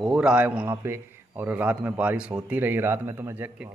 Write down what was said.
हो रहा है वहाँ पे। और रात में बारिश होती रही, रात में तो मैं जग के।